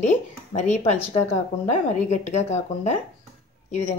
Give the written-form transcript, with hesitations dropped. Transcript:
మరీ పలుచగా కాకుండా మరీ గట్టిగా కాకుండా ఈ విధంగా.